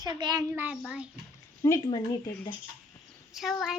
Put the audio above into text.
सगळ्यांना bye bye. नीट म्हण, नीट एकदा. सर्वांना.